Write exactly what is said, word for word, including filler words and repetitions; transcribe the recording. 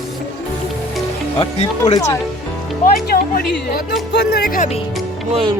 আর টিপ পড়েছে। কতক্ষণ ধরে খাবি?